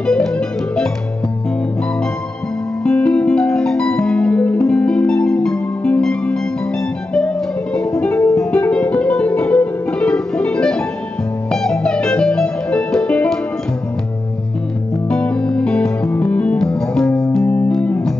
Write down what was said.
(no speech)